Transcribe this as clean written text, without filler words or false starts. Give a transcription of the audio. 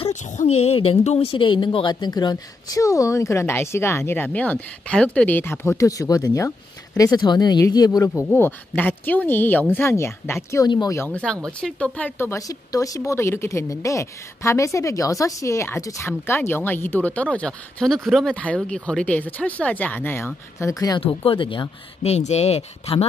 하루 종일 냉동실에 있는 것 같은 그런 추운 그런 날씨가 아니라면 다육들이 다 버텨주거든요. 그래서 저는 일기예보를 보고 낮 기온이 영상이야. 낮 기온이 뭐 영상 뭐 7도, 8도, 뭐 10도, 15도 이렇게 됐는데 밤에 새벽 6시에 아주 잠깐 영하 2도로 떨어져. 저는 그러면 다육이 거리대에서 철수하지 않아요. 저는 그냥 뒀거든요. 근데 이제